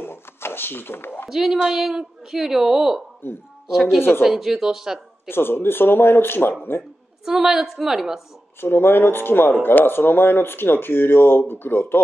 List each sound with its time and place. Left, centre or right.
0.0 s a sound: left
1.3 s a woman's voice: centre
3.2 s speech: left
3.6 s a woman's voice: centre
5.3 s speech: left
7.2 s a woman's voice: centre
8.5 s speech: left